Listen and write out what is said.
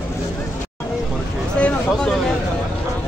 أسامة.